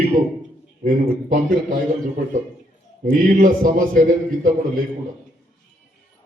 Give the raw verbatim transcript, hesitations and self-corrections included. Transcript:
మీకు నేను పంపిన కాగితాలు చూపెడతాను. నీళ్ల సమస్య అనేది ఇంత కూడా లేకుండా.